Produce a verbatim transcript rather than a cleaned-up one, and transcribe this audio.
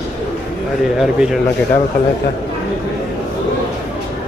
अरे अरबी जड़ना गेटा पर खलना इत्थै।